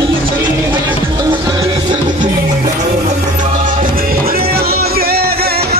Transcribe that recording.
अरे आगे।